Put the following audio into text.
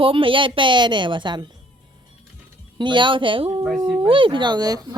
ผมให้ยายแปรแน่ว่าซั่น เหนียวแท้ อุ้ย พี่น้องเอ้ย